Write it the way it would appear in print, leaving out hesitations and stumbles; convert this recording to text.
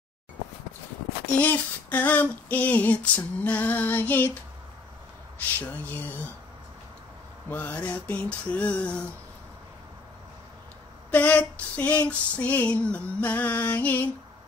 If I'm here tonight, show you what I've been through. Bad things in my mind.